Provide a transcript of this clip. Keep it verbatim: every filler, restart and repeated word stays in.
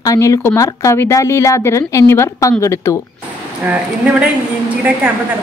അനിൽകുമാർ, കവിത ലീലാധരൻ എന്നിവർ പങ്കെടുത്തു. ഇന്നിവിടെ ഇ എൻ ടിയുടെ ക്യാമ്പ്.